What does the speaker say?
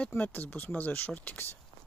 Bet met tas būs mazais šortiks.